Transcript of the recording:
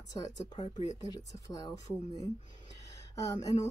So it's appropriate that it's a flower full moon. And